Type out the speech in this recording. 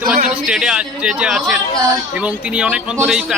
স্টেজে আছেন এবং তিনি অনেকক্ষণ ধরে এই।